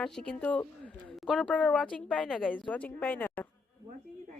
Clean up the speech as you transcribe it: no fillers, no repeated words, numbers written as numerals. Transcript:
আসি, কিন্তু কোনো প্রকার ওয়াচিং পাই না গাইজ, ওয়াচিং পাই না।